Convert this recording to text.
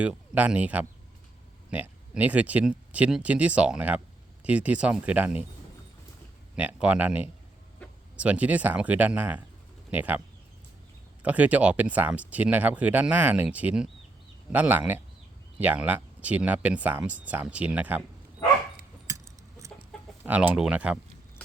ด้านนี้ครับ เนี่ยนี่คือชิ้นที่2นะครับที่ซ่อมคือด้านนี้ เนี่ยก้อนด้านนี้ ส่วนชิ้นที่ 3 คือด้านหน้าเนี่ยครับ ก็คือจะออกเป็น 3 ชิ้นนะครับ คือด้านหน้า 1 ชิ้น ด้านหลังเนี่ยอย่างละชิ้นนะเป็น3ชิ้นนะครับ ลองดูนะครับ